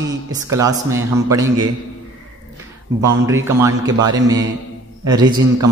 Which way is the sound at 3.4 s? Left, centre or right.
Centre.